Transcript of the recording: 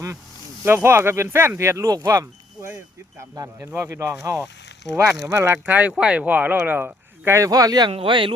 แล้วพ่อก็เป็นแฟนเพจลูกพร้อม เว้ยติดตาม นั่นเห็นว่าพี่น้องเฮาหมู่บ้านก็มาลักไทยควายพ่อเราแล้วไก่พ่อเลี้ยงไว้